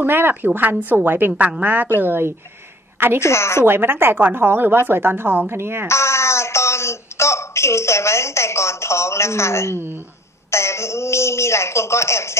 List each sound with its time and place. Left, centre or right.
0.0 s a woman's voice: right
3.2 s a woman's voice: left
3.6 s a woman's voice: right
5.9 s a woman's voice: left